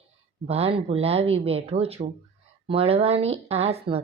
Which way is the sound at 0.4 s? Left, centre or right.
Right.